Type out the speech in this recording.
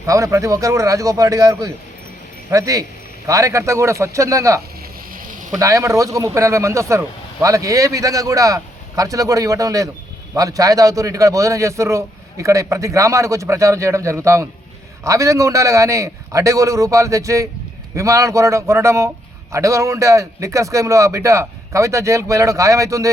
కావున ప్రతి ఒక్కరు కూడా రాజగోపాల్ రెడ్డి గారికి ప్రతి కార్యకర్త కూడా స్వచ్ఛందంగా ఇప్పుడు నాయమటి రోజుకు 30-40 మంది వస్తారు. వాళ్ళకి ఏ విధంగా కూడా ఖర్చులకు కూడా ఇవ్వటం లేదు. వాళ్ళు ఛాయ్ తాగుతారు, ఇంటికాడ భోజనం చేస్తుర్రు. ఇక్కడ ప్రతి గ్రామానికి వచ్చి ప్రచారం చేయడం జరుగుతూ ఉంది. ఆ విధంగా ఉండాలి. కానీ అడ్డగోలు రూపాయలు తెచ్చి విమానాలు కొనడము, అడ్డగోలు ఉంటే లిక్కర్ స్కీమ్లో ఆ బిడ్డ కవిత జైలుకు వెళ్ళడం ఖాయమవుతుంది.